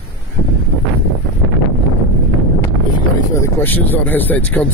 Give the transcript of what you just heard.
If you've got any further questions, don't hesitate to contact.